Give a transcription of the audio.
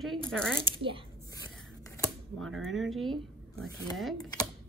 Is that right? Yeah. Water Energy, Lucky Egg.